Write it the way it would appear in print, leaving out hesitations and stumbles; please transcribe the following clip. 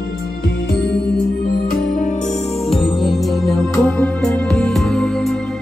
Đi. Lời nhẹ nhàng nào cũng tan biến.